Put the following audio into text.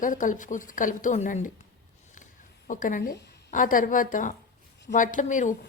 కలుపుతూ ఉండండి. ఓకేనండి. ఆ తర్వాత వాటిలో మీరు.